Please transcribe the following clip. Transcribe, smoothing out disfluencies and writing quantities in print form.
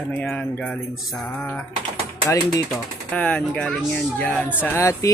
Ano yan, galing dito. Yan, galing yan dyan sa ating.